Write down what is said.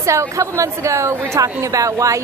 So a couple months ago, we're talking about why